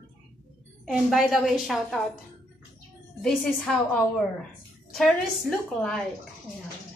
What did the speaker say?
And by the way, shout out. This is how our terrace look like. Ayan.